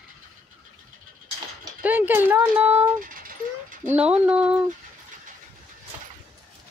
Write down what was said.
Twinkle, no, no. No, no.